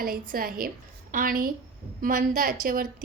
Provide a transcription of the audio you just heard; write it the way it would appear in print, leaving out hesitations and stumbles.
घालायचं आहे आणि मंद आचेवरती.